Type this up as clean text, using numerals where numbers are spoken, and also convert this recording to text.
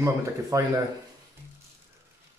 Mamy takie fajne.